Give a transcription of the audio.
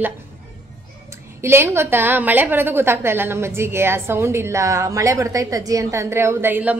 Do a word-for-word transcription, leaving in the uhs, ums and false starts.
ಇಲ್ಲ. ಇಲ್ಲೇನ್ ಗೊತ್ತಾ, ಮಳೆ ಬರೋದು ಗೊತ್ತಾಗ್ತಾ ಇಲ್ಲ ನಮ್ಮ ಅಜ್ಜಿಗೆ. ಆ ಸೌಂಡ್ ಇಲ್ಲ. ಮಳೆ ಬರ್ತೈತೆ ಅಜ್ಜಿ ಅಂತ ಅಂದ್ರೆ ಹೌದಾ, ಇಲ್ಲ.